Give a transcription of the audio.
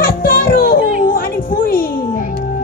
Hasoru anin fuin.